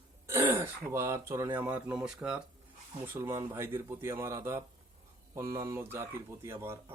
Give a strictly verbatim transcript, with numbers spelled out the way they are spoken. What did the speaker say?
সবার চরণে আমার নমস্কার। মুসলমান ভাইদের প্রতি আমার আদাব, অন্যান্য জাতির প্রতি আমার।